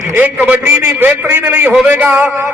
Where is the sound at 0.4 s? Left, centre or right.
Right.